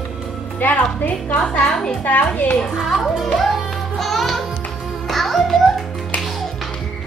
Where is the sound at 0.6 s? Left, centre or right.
Left.